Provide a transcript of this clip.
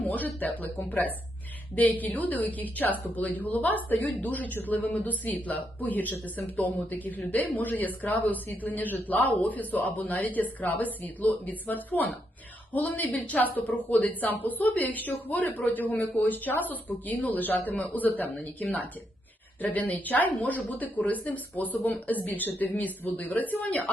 Може теплий компрес. Деякі люди, у яких часто болить голова, стають дуже чутливими до світла. Погіршити симптоми у таких людей може яскраве освітлення житла, офісу або навіть яскраве світло від смартфона. Головний біль часто проходить сам по собі, якщо хворий протягом якогось часу спокійно лежатиме у затемненій кімнаті. Трав'яний чай може бути корисним способом збільшити вміст води в раціоні.